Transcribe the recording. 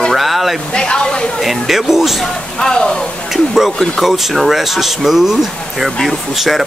Riley and Dibbles. Two broken coats and the rest is smooth. They're a beautiful set of